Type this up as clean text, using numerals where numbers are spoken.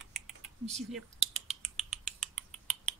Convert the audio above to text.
Неси хлеб.